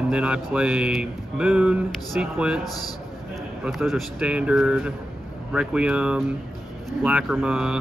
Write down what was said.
And then I play Moon, Sequence, both those are standard, Requiem, Lacrima,